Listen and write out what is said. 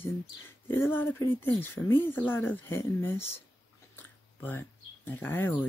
And there's a lot of pretty things. For me, it's a lot of hit and miss. But like I always